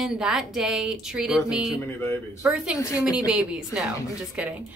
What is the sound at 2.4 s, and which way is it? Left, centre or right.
A woman's voice, centre.